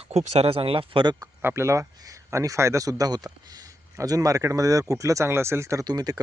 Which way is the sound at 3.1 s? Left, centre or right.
Right.